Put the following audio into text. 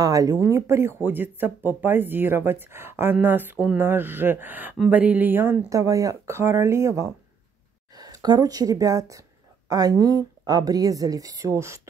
А Алюне приходится попозировать. А у нас же бриллиантовая королева. Короче, ребят, они обрезали все, что